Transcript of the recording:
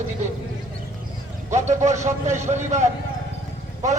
দিবে। গত পর সপ্তাহে শনিবার।